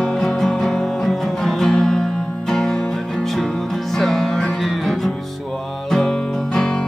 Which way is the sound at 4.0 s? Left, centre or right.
Centre.